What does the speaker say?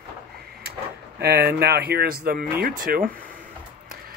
And now here is the Mewtwo.